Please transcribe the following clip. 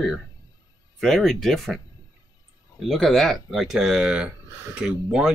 Very different. Look at that, like a one.